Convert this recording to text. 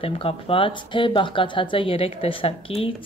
եմ կապված, թե բաղկացած է երեք տեսակից։